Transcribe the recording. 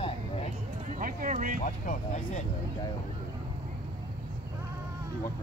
Right there, Reed. Watch coach. Nice hit. Guy over here. He walked.